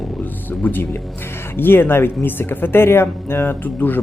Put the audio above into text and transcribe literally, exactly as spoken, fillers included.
з будівлі. Є навіть місце кафетерія, е, тут дуже.